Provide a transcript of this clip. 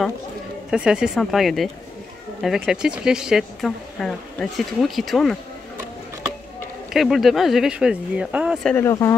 Ça c'est assez sympa, regardez. Avec la petite fléchette. Voilà, la petite roue qui tourne. Quelle boule de bain je vais choisir? Ah, celle à l'orange.